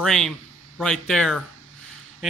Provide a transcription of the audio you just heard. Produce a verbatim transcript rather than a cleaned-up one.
Frame right there.